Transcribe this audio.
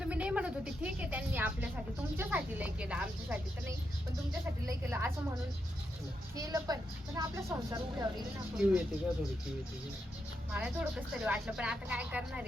मी नाही म्हणत होती, ठीक आहे, त्यांनी आपल्यासाठी, तुमच्यासाठी लय केलं, आमच्यासाठी तर नाही, पण तुमच्यासाठी लय केलं असं म्हणून केलं, पण पण आपला संसार उघड्यावर येईल ना. किव येते का थोडी, किव येते का? मला थोडं कसं तरी वाटलं, पण आता काय करणार आहे?